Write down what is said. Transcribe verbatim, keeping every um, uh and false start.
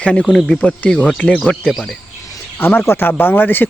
এখানে কোনো বিপত্তি ঘটলে ঘটতে পারে। আমার কথা, বাংলাদেশে।